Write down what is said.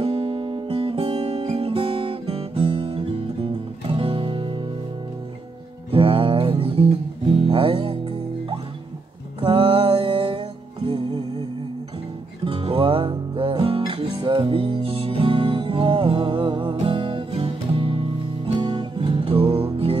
Daddy 早く帰って、私寂しいわ。時計。